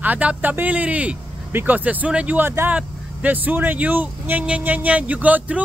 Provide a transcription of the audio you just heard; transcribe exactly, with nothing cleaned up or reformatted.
Adaptability. Because the sooner you adapt, the sooner you, nya, nya, nya, nya, you go through.